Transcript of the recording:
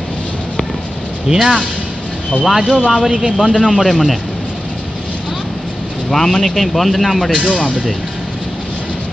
હિના, વા જો, વા વળી કંઈ બંધ ન મળે મને. વા મને કંઈ બંધ ના મળે. જો વા બધે.